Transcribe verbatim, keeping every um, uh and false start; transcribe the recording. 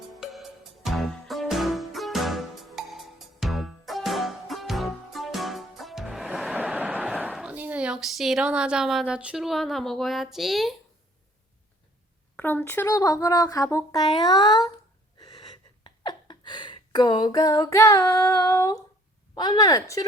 언니는 역시 일어나자마자 츄르 하나 먹어야지. 그럼 츄르 먹으러 가볼까요? Go go go! 엄마, 츄르.